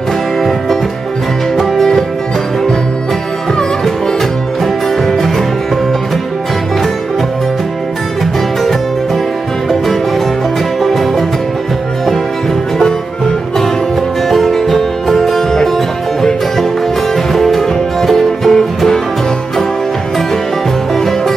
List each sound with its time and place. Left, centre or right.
1.6 s music: centre
10.8 s music: centre
14.3 s music: centre
17.3 s music: centre